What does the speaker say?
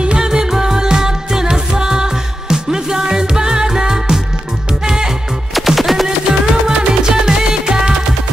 Miami bowl acting a saw. Me foreign partner, a little woman in Jamaica.